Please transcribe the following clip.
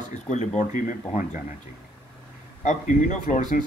इसको लेबोरेटरी में पहुंच जाना चाहिए। अब इम्यूनोफ्लोरेसेंस।